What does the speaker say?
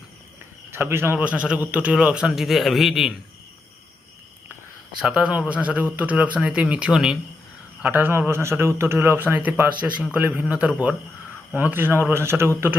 26 নম্বর প্রশ্নের সঠিক উত্তরটি হলো অপশান ডিতে অ্যাভিডিন। 27 নম্বর প্রশ্নের সঠিক উত্তরটি হলো অপশান এতে মিথিওনিন। 28 নম্বর প্রশ্নের সঠিক উত্তরটি হলো অপশান এতে পার্শ্বীয় শৃঙ্খলের ভিন্নতার উপর। 29 নম্বর প্রশ্নের সঠিক উত্তরটি